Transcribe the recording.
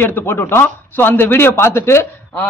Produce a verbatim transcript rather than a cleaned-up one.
எடுத்து போட்டு விட்டோம். ஸோ அந்த வீடியோ பார்த்துட்டு.